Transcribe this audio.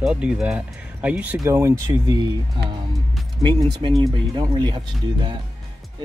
So I'll do that. I used to go into the maintenance menu, but you don't really have to do that.